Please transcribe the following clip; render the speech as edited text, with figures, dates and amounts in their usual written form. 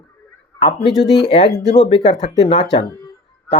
আপনি যদি একদিনও বেকার থাকতে না চান।